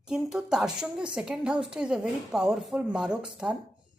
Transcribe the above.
কিন্তু তার সঙ্গে second হাউসটা is a very powerful মারক স্থান।